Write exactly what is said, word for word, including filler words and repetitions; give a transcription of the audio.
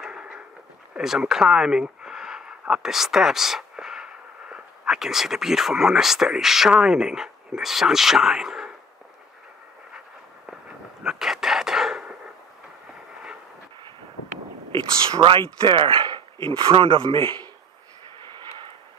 As I'm climbing up the steps, I can see the beautiful monastery shining in the sunshine. Look at that. It's right there in front of me.